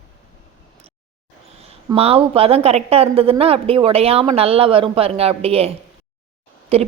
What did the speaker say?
மாவு பதம் கரெக்டாக இருந்ததுன்னா அப்படியே உடையாமல் நல்லா வரும் பாருங்கள். அப்படியே திருப்பி.